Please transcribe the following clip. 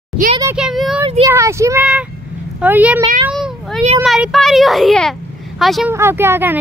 ये देखिए व्यूअर्स, ये हाशिम है और ये मैं हूँ और ये हमारी पारी हो रही है। हाशिम, आप क्या कहना?